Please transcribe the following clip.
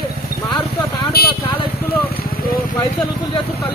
మారుతా తాండూరులో చాలా స్కూల్లో పైసలు వసూలు చేస్తారు.